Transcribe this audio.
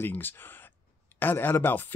At about